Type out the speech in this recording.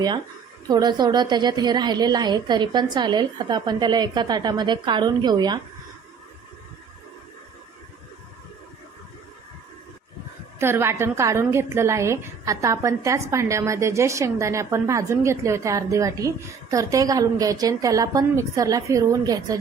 थोडं थोडं त्याच्यात हे राहिलेलं आहे तरी पण चालेल. आता आपण त्याला एका ताटामध्ये काढून घेऊया. तर वाटण काढून घेतलेलं आहे. आता आपण त्याच भांड्यामध्ये जे शेंगदाणे आपण भाजून घेतले होते अर्धी वाटी, तर ते घालून घ्यायचे आणि त्याला पण मिक्सरला फिरवून घ्यायचं.